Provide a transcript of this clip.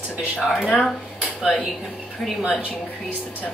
Took a shower now, but you can pretty much increase the